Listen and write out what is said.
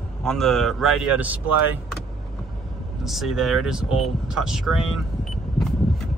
On the radio display, you can see there it is all touchscreen.